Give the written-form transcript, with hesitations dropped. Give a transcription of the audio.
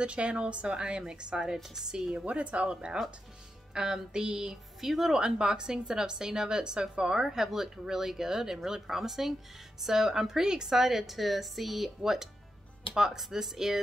The channel, so I am excited to see what it's all about. The few little unboxings that I've seen of it so far have looked really good and really promising. So I'm pretty excited to see what box this is.